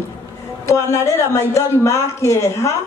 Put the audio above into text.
Twanarĩra maithori ma kĩeha.